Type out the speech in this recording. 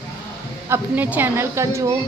अपने चैनल का जो।